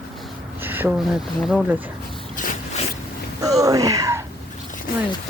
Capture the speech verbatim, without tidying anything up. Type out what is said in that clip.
Чи що вони там роблять. Ой. Ну і